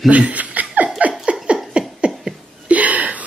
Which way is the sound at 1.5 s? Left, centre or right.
Right.